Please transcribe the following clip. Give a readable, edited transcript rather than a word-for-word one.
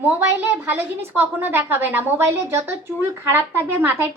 মোবাইলে ভালো জিনিস কখনো দেখাবে না। মোবাইলে যত চুল খারাপ থাকবে, মাথায়।